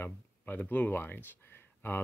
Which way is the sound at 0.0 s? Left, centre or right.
Left.